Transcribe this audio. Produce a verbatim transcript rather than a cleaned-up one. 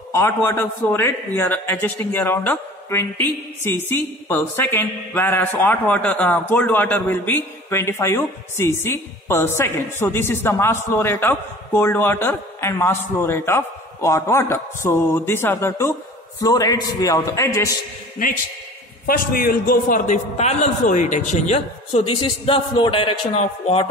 Hot water flow rate we are adjusting around twenty c c per second, whereas hot water, uh, cold water will be twenty-five c c per second. So this is the mass flow rate of cold water and mass flow rate of hot water. So these are the two flow rates we have to adjust. Next, first we will go for the parallel flow heat exchanger. So this is the flow direction of hot